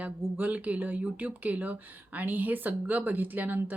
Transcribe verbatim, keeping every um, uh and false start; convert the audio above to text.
Google केलं, YouTube केलं आणि हे सगळं बघितल्यानंतर.